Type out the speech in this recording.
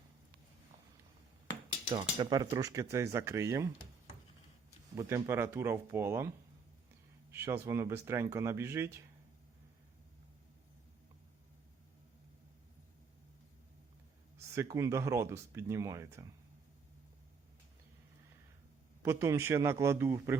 Так, тепер трошки цей закриємо, бо температура впала. Зараз воно бистренько набіжить. Секунда градус піднімається. Потім ще накладу.